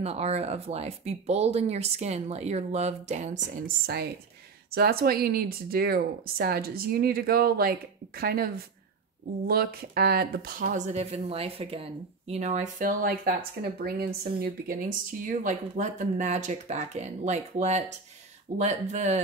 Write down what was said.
The aura of life. Be bold in your skin. Let your love dance in sight. So that's what you need to do, Sag, is you need to go like kind of look at the positive in life again. You know, I feel like that's going to bring in some new beginnings to you. Like, let the magic back in. Like, let the